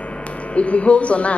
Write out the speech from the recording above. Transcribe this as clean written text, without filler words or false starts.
It behoves on us.